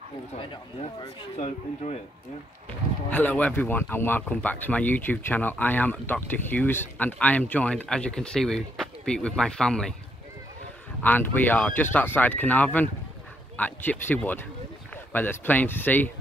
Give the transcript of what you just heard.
All the time, yeah? So enjoy it, yeah? Hello everyone and welcome back to my YouTube channel. I am Dr. Hughes and I am joined, as you can see, with my family. And we are just outside Caernarfon at Gypsy Wood, where there's plenty to see.